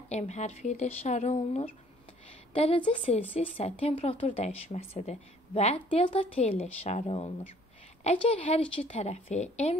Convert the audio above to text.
M hərfi ilə işarə olunur. Dərəcə Selsi isə temperatur dəyişməsidir və delta T ilə işarə olunur. Əgər hər iki tərəfi M.